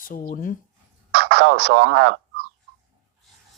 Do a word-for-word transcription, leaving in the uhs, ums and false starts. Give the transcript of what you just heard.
ศูนย์ เก้าสองครับ